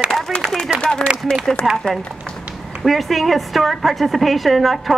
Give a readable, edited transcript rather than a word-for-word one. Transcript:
At every stage of government to make this happen. We are seeing historic participation in electoral.